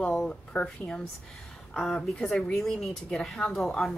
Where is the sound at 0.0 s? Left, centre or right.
Centre.